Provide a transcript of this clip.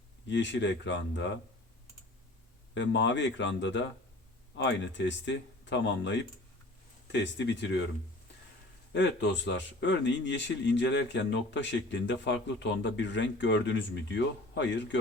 Yeşil ekranda ve mavi ekranda da aynı testi tamamlayıp testi bitiriyorum. Evet dostlar, örneğin yeşil incelerken nokta şeklinde farklı tonda bir renk gördünüz mü diyor. Hayır.